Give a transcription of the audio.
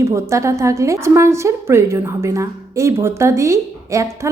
ভর্তাটা থাকলে মাংসের প্রয়োজন হবে না। এই ভর্তা দিয়েই এক থালা।